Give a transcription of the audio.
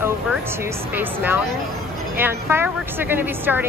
Over to Space Mountain, and fireworks are going to be starting.